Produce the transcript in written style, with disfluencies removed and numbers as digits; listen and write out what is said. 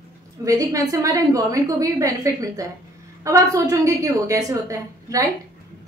वैदिक मैथ से हमारे एनवायरनमेंट को भी बेनिफिट मिलता है। अब आप सोचोगे कि वो कैसे होता है, राइट?